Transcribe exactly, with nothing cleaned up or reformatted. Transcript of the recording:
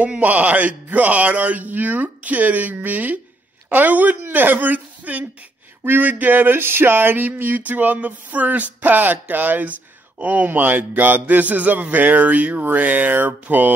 Oh my god, are you kidding me? I would never think we would get a shiny Mewtwo on the first pack, guys. Oh my god, this is a very rare pull.